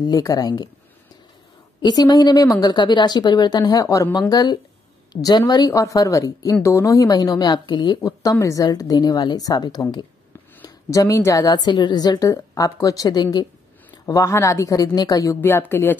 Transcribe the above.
लेकर आएंगे। इसी महीने में मंगल का भी राशि परिवर्तन है और मंगल जनवरी और फरवरी इन दोनों ही महीनों में आपके लिए उत्तम रिजल्ट देने वाले साबित होंगे। जमीन जायदाद से रिजल्ट आपको अच्छे देंगे। वाहन आदि खरीदने का योग भी आपके लिए।